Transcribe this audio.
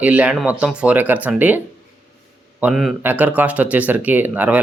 ఈ ల్యాండ్ మొత్తం 4 ఎకర్స్ అండి. 1 ఎకర్ కాస్ట్ వచ్చేసరికి 60.